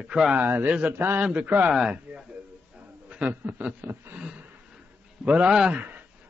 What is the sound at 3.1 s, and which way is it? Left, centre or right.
Speech, right.